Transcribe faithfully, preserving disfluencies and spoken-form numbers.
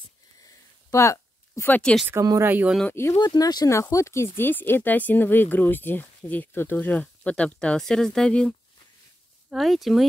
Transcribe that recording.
По Фатежскому району. И вот наши находки здесь, это осиновые грузди. Здесь кто-то уже потоптался, раздавил. А эти мы